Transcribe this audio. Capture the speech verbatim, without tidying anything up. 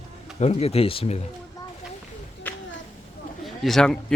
이런 게 되어 있습니다. 이상.